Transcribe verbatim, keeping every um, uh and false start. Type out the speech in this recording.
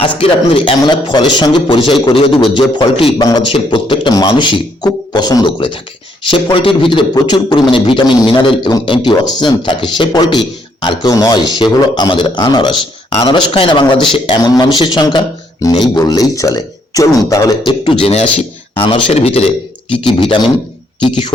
আজকের আপনাদের এমন এক ফলের সঙ্গে পরিচয় করিয়ে দেব, যে ফলটি বাংলাদেশের প্রত্যেকটা মানুষই খুব পছন্দ করে থাকে। সে ফলটির ভিতরে প্রচুর পরিমাণে ভিটামিন, মিনারেল এবং অ্যান্টিঅক্সিডেন্ট থাকে। সে ফলটি আর কেউ নয়, সে হলো আমাদের আনারস। আনারস খায় না বাংলাদেশে এমন মানুষের সংখ্যা নেই বললেই চলে। চলুন তাহলে একটু জেনে আসি আনারসের ভিতরে কি কি ভিটামিন, কি কি।